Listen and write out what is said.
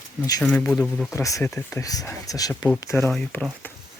Нічого не буду, буду красити та й все. Це ще пообтираю, правда.